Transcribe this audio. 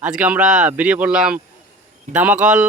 আজকে আমরা বেরিয়ে পড়লাম ধামাকল।